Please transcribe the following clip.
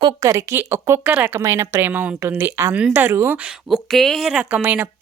ఒక్కొక్కరికి ఒక్కొక్క రకమైన ప్రేమ ఉంటుంది. అందరూ ఒకే రకమైన.